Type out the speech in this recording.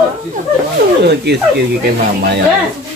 Kiss, kiss kay mama yan.